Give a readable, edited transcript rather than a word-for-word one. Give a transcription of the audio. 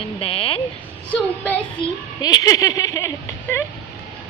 And then? So messy.